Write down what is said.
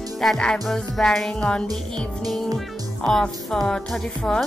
that I was wearing on the evening of 31st.